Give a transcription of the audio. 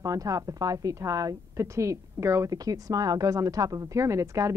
On top, the 5 feet high, petite girl with a cute smile goes on the top of a pyramid. It's got to